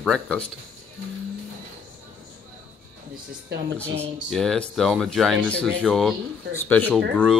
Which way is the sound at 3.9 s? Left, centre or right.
Right.